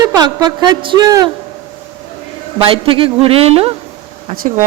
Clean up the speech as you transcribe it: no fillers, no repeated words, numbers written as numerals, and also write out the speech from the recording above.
পাক পাক খাচ্ছ? বাইরে থেকে ঘুরে এলো। আচ্ছা।